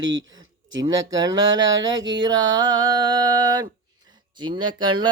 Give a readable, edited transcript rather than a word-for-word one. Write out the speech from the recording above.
ചിന്ന കണ്ണനഴകിറാൻ, ചിന്ന കണ്ണ.